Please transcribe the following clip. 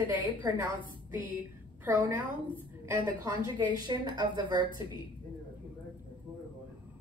Today, pronounce the pronouns and the conjugation of the verb to be.